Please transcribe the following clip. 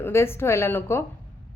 Waste व्हायला नको.